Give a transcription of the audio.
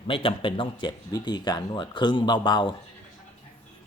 ไม่จำเป็นต้องเจ็บวิธีการนวดคลึงเบาๆ